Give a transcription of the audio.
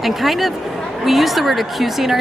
And kind of, we use the word accusing.